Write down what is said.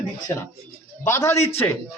দিচ্ছে না, বাধা দিচ্ছে।